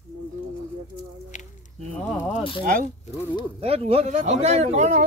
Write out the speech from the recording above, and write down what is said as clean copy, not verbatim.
ଆଉ? ଏ ରୁହ ଦାଦା, ତମେ। କଣ?